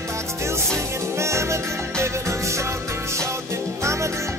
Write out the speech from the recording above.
Still singing, Mama didn't baby, shouting, shouting, Mama didn't.